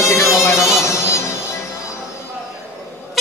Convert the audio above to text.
Bayramı.